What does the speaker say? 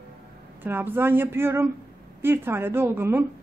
Trabzan yapıyorum. Bir tane dolgumun.